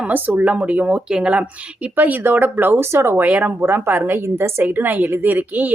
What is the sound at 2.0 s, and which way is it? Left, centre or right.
Speech, right.